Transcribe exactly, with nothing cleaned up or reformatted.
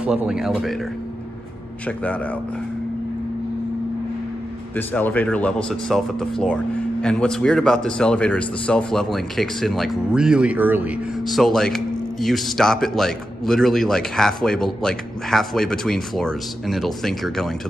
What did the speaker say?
Leveling elevator. Check that out. This elevator levels itself at the floor. And what's weird about this elevator is the self-leveling kicks in like really early. So like you stop it like literally like halfway, like halfway between floors, and it'll think you're going to